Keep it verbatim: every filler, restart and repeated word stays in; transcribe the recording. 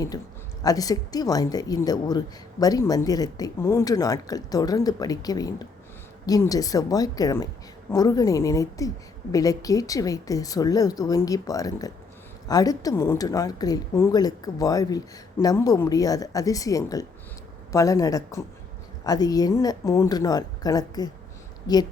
வேண்டும். அதிசக்தி வாய்ந்த இந்த ஒரு வரி மந்திரத்தை மூன்று நாட்கள் தொடர்ந்து படிக்க வேண்டும். இன்று செவ்வாய்க்கிழமை முருகனை நினைத்து விளக்கேற்றி வைத்து சொல்ல துவங்கி பாருங்கள். அடுத்த மூன்று நாட்களில் உங்களுக்கு வாழ்வில் நம்ப முடியாத அதிசயங்கள் பல நடக்கும். அது என்ன மூன்று நாள் கணக்கு?